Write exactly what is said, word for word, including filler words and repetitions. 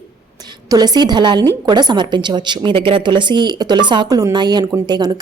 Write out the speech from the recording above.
తులసి దళాల్ని కూడా సమర్పించవచ్చు. మీ దగ్గర తులసి తులసాకులు ఉన్నాయి అనుకుంటే కనుక.